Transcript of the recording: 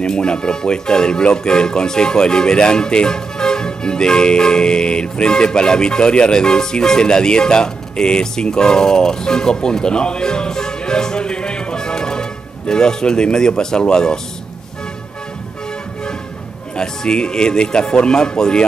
Tenemos una propuesta del bloque del Concejo Deliberante del Frente para la Victoria, reducirse la dieta 5 puntos, ¿no? No, de dos sueldos y medio pasarlo a dos. De dos sueldos y medio pasarlo a dos. Así, de esta forma podríamos.